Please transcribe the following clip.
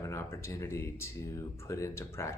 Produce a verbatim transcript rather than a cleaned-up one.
An opportunity to put into practice.